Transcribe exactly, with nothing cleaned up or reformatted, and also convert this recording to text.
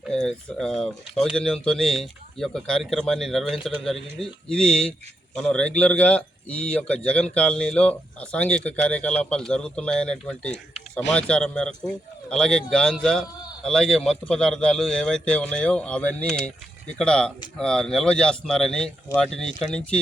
సౌజన్యంతో ఈ యొక్క కార్యక్రమాన్ని నిర్వహించడం జరిగింది. ఇది మనం రెగ్యులర్గా ఈ యొక్క జగన్ కాలనీలో అసాంఘిక కార్యకలాపాలు జరుగుతున్నాయనేటువంటి సమాచారం మేరకు, అలాగే గాంజా, అలాగే మత్తు పదార్థాలు ఏవైతే ఉన్నాయో అవన్నీ ఇక్కడ నిల్వ చేస్తున్నారని, వాటిని ఇక్కడి నుంచి.